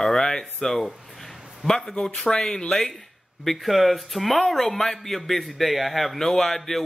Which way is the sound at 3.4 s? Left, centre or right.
Centre.